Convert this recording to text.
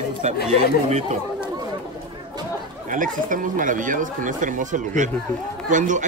Está bien bonito. Alex, estamos maravillados con este hermoso lugar. Cuando